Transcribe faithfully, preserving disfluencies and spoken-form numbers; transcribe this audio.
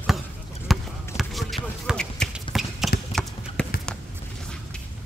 You good, you good, you good.